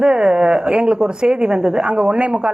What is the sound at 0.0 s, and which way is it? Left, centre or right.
Speech, right.